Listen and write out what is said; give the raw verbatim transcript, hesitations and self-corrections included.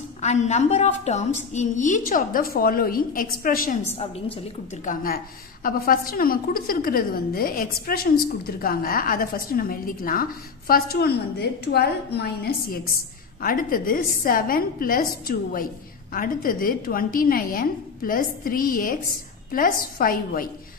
And number of terms in each of the following expressions அப்படின்னு சொல்லி கொடுத்துருக்காங்க. அப்போ ஃபர்ஸ்ட் நம்ம கொடுத்துருக்கிறது வந்து எக்ஸ்பிரஷன்ஸ் கொடுத்துருக்காங்க. அதை ஃபர்ஸ்ட் நம்ம எழுதிக்கலாம். ஃபர்ஸ்ட் ஒன் வந்து twelve minus X, அடுத்தது seven plus two Y, அடுத்தது twenty nine plus three x plus five y.